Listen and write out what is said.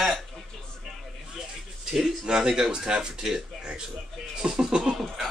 Titties? No, I think that was tap for tit, actually.